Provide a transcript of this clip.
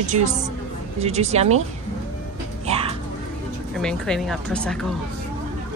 Juice. Is your juice yummy? Yeah. Remain cleaning up Prosecco.